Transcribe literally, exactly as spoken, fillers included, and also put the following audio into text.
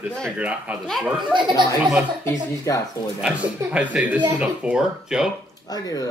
Just figured out how this works. No, he's, he's, he's got it fully down. I, I'd say this is a four. Joe? I give it.